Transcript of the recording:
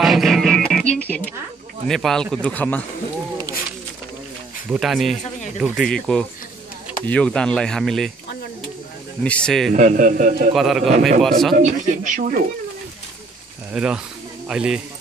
नेपालको दुःखमा भुटानी ढुकढुकीको योगदानलाई हामीले निश्चय कदर गर्नै पर्छ। र अहिले।